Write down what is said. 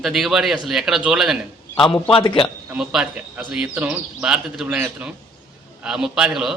ఇంత దిగుబడి అసలు ఎక్కడ చూడలేదండి నేను. ఆ ముప్పాతిక. ఆ ముప్పాతిక అసలు ఇత్తనం భారతీయ 999 ఇత్తనం ఆ ముప్పాతికలో.